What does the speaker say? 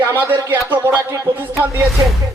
আমাদেরকে এত বড় একটি প্রতিষ্ঠান দিয়েছেন।